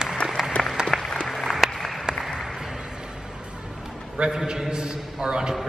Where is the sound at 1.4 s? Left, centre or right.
Centre.